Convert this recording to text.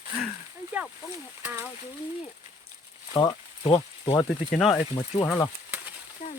Tuav tus ces no es kuv mam tsuj no los.